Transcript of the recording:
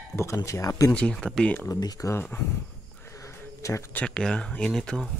Bukan siapin sih, tapi lebih ke cek-cek ya. Ini tuh.